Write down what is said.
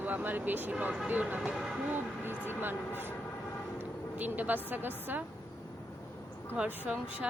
আমার বেশি নক দিও না, আমি খুব বিজি মানুষ। তিনটে বাচ্চা কাচ্চা, ঘর সংসার।